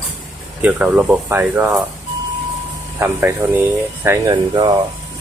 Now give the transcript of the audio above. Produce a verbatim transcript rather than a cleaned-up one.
เกี่ยวกับระบบไฟก็ ทำไปเท่านี้ใช้เงินก็